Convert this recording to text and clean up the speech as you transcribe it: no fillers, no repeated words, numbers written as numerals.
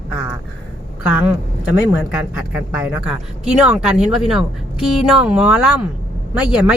ครั้งจะไม่เหมือนกัน ผลัดกันไปเนาะค่ะ พี่น้องกัน เห็นว่าพี่น้อง พี่น้องหมอลำมาเยี่ยมมา